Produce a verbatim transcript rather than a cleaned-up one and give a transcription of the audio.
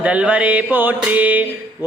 முதல்வரே போற்றி.